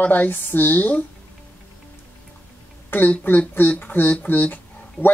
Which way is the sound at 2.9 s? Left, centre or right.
Left.